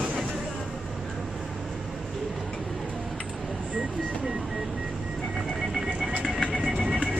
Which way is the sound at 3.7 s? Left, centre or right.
Right.